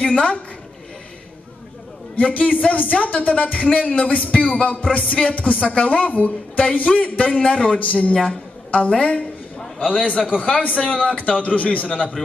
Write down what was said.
Юнак, який завзято та натхненно виспівував про Свєтку Соколову та її день народження. Але закохався юнак та одружився на.